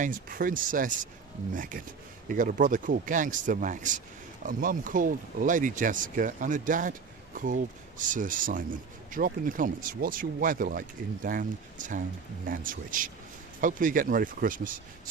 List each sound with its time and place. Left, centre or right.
0.0 s speech: right